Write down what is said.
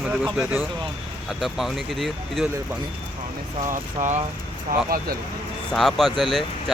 मध्ये बसलो होतो. आता पावणे किती किती वाजले? पावणे 5:45, 6, 6:05 झाले. 6:05 झाले.